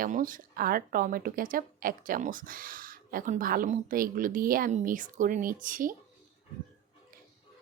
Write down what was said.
চামচ আর tomato ketchup 1 চামচ। এখন ভালো মতো এগুলো দিয়ে আমি মিক্স করে নিচ্ছি।